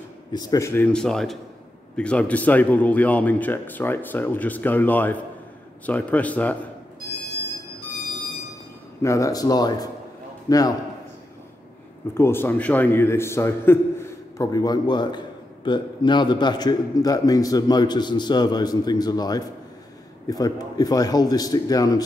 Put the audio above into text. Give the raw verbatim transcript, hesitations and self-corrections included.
Especially inside, because I've disabled all the arming checks, right? So it'll just go live. So I press that. Now that's live. Now, of course, I'm showing you this, so probably won't work. But now the battery, that means the motors and servos and things are live. If I, if I hold this stick down and